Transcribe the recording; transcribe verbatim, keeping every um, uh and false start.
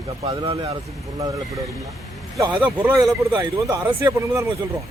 அப்போ அதனால அரசுக்கு பொருளாதார இழப்பீடு வருங்களா? இல்லை, அதான் பொருளாதார இழப்பீடு தான். இது வந்து அரசே பண்ணணும் தான் நம்ம சொல்கிறோம்.